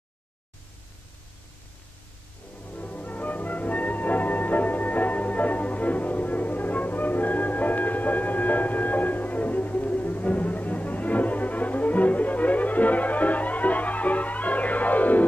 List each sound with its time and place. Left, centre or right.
2.6 s music: left